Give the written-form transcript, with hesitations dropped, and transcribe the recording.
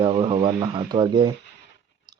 હવે સવારના 7 વાગે.